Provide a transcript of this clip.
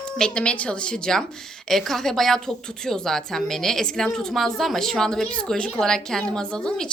Beklemeye çalışacağım. Kahve bayağı tok tutuyor zaten beni. Eskiden tutmazdı ama şu anda böyle psikolojik olarak kendimi hazırladığım için.